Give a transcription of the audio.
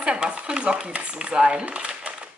Ja was für ein Socki zu sein.